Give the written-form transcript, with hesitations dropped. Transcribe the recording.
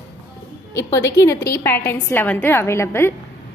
இப்போதைக்கு இந்த 3 பேட்டர்ன்ஸில் வந்து அவைலபிள்.